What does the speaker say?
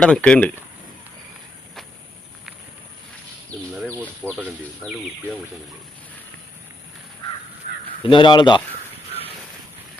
നിൽക്കുന്നുണ്ട്. ഇന്നലെ ഫോട്ടോ കണ്ടിരുന്നു, നല്ല വൃത്തിയാൻ കൊടുക്കുന്നുണ്ട്. പിന്നെ ഒരാളിതാ.